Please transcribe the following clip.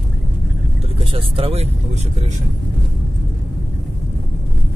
Только сейчас травы выше крыши.